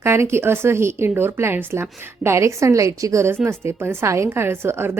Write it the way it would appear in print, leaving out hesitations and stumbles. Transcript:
कारण की असंही इंडोर प्लांट्सला डायरेक्ट सनलाईटची गरज नसते, पण सायंकाळचं अर्धा